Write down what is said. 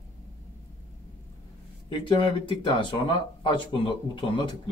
Yükleme bittikten sonra aç butonuna tıklıyoruz.